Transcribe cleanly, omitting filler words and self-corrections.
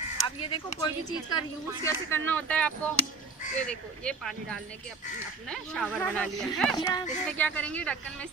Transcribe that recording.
अब ये देखो कोई भी चीज़ का यूज़ कैसे करना होता है आपको। ये देखो ये पानी डालने के अपने शावर बना लिया है। इसमें क्या करेंगे, ढक्कन में।